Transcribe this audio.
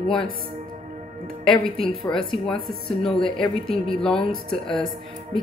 Wants everything for us. He wants us to know that everything belongs to us.